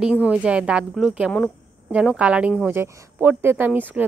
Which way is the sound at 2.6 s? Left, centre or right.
Right.